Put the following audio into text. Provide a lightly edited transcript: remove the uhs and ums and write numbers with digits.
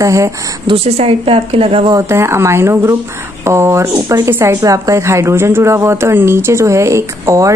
है। दूसरी साइड पे आपके लगा हुआ होता है अमाइनो ग्रुप, और ऊपर के साइड पे आपका एक हाइड्रोजन जुड़ा हुआ होता है, और नीचे जो है एक और।